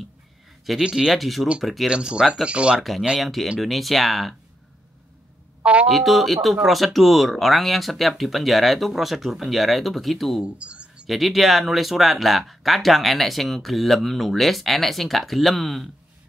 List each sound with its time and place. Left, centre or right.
0.8 s speech: centre
1.9 s speech: centre
2.8 s speech: centre
5.6 s speech: centre
5.9 s speech: centre
10.4 s a sound: centre
11.1 s speech: centre